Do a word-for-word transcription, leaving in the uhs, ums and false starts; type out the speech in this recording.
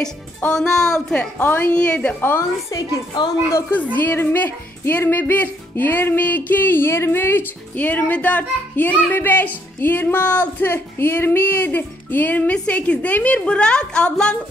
on altı, on yedi, on sekiz, on dokuz, yirmi, yirmi bir, yirmi iki, yirmi üç, yirmi dört, yirmi beş, yirmi altı, yirmi yedi, yirmi sekiz. Demir bırak ablan.